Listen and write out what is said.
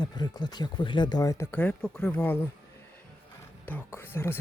Наприклад, як виглядає таке покривало. Так, зараз.